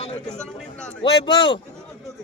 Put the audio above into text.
वैभव.